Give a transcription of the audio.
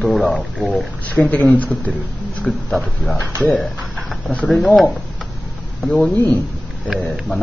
トローラーを試験的に作った時があって、それのように、まあ、